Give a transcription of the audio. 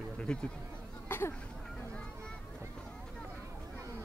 やられてた。